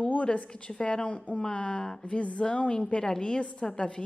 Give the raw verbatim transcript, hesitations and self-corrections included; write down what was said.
Que tiveram uma visão imperialista da vida.